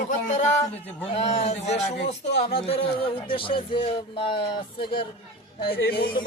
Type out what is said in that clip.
কর্মকর্তারা যে সমস্ত আমাদের উদ্দেশ্যে যে এই।